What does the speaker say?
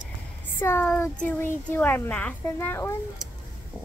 So, do we do our math in that one?